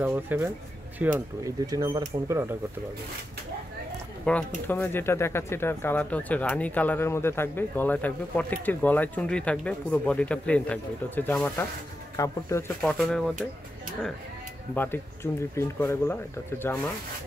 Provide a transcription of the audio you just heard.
77312, এই দুটি নাম্বারে ফোন করে অর্ডার করতে পারবেন। প্রথমে যেটা দেখাচ্ছি এটার কালারটা হচ্ছে রানী কালারের মধ্যে থাকবে, গলায় থাকবে, প্রত্যেকটির গলায় চুনরি থাকবে, পুরো বডিটা প্লেন থাকবে। এটা হচ্ছে জামাটা, কাপড়টা হচ্ছে কটনের মধ্যে, হ্যাঁ, বাটিক চুনরি প্রিন্ট করে এগুলো। এটা হচ্ছে জামা।